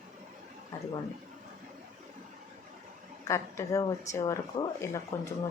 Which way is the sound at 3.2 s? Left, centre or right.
Centre.